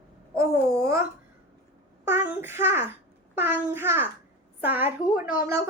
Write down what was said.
โอ้โห ปังค่ะ ปังค่ะ สาธุน้อมรับ